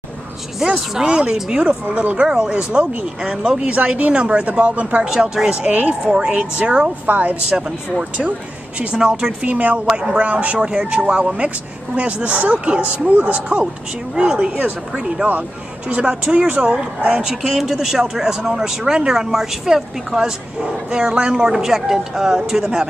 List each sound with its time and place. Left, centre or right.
0.6 s speech: centre; by 2.2 s right
2.2 s speech: centre
2.5 s speech: right
5.0 s speech: centre
7.1 s speech: right
8.7 s speech: centre
9.5 s speech: right
14.1 s speech: centre
15.9 s speech: right
17.6 s speech: centre